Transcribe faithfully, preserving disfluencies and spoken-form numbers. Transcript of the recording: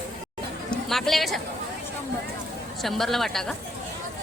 माकल्या कशा? शंभरला वाटा का?